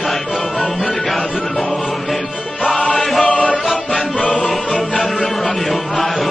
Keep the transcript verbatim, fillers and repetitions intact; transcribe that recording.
I go home with the gals in the morning. Hi ho, up and roll, floating down the river on the Ohio.